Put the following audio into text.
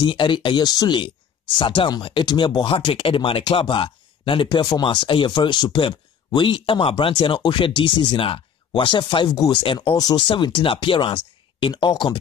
Din ɛde ɛyɛ Sule Saddam ɛtumi ɛbɔ hat-trick ɛde ma ne club a na ne performance ɛyɛ very superb. Wei ɛma aberanteɛ no, wohwɛ this season a, wahyɛ 5 goals and also 17 appearance in all competitions.